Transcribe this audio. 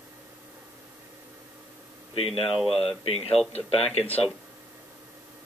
Now being helped back inside.